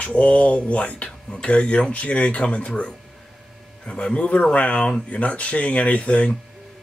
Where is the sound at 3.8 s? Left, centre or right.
Centre.